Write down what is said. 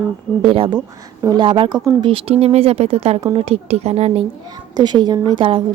বেরাবো, নইলে আবার কখন বৃষ্টি নেমে যাবে তো তার কোনো ঠিক ঠিকানা নেই। তো সেই জন্যই তাড়াহুড়ো।